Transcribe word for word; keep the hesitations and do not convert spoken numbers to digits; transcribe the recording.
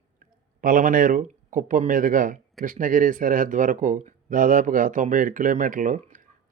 పలమనేరు, కుప్పం మీదుగా కృష్ణగిరి సరిహద్దు వరకు దాదాపుగా తొంభై ఏడు కిలోమీటర్లు.